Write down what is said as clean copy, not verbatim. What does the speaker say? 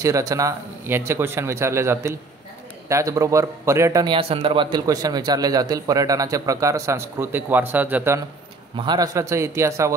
रचना यांचे क्वेश्चन विचारले जातील. त्याचबरोबर पर्यटन या संदर्भातील क्वेश्चन विचारले जातील. पर्यटनाचे प्रकार, सांस्कृतिक वारसा जतन, महाराष्ट्राच्या इतिहासावर.